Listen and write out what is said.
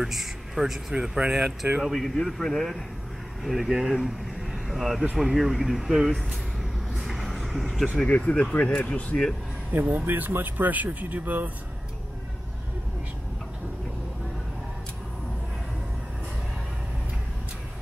Purge it through the printhead too. Well, we can do the printhead, and again, this one here we can do both. It's just going to go through the printhead, you'll see it. It won't be as much pressure if you do both.